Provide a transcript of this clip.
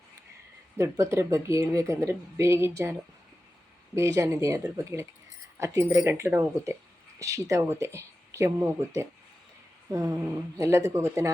ದೊಡ್ಡಪತ್ರೆ ಬಗ್ಗೆ ಹೇಳ್ಬೇಕಂದ್ರೆ ಬೇಜಾನಿದೆ ಅದ್ರ ಬಗ್ಗೆ ಹೇಳೋಕ್ಕೆ. ಅದು ತಿಂದರೆ ಗಂಟ್ಲು ನೋವು ಹೋಗುತ್ತೆ, ಶೀತ ಹೋಗುತ್ತೆ, ಕೆಮ್ಮು ಹೋಗುತ್ತೆ, ಎಲ್ಲದಕ್ಕೂ ಹೋಗುತ್ತೆ.